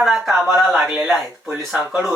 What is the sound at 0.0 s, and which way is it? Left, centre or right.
Speech, centre.